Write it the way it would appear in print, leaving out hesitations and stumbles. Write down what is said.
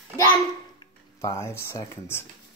Done. 5 seconds.